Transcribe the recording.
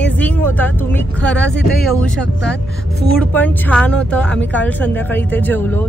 Amazing होता. तुम्ही खरंच इथे येऊ शकतात. फूड पण छान होतं. आम्ही काल संध्याकाळी इथे जेवलो.